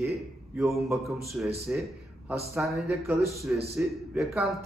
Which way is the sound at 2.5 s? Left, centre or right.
Centre.